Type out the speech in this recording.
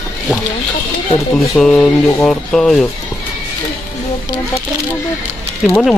Wah, ada tulisan Jakarta ya. 24.000, Beb. Di mana?